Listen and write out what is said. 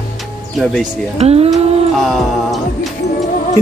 Nueva Ecija.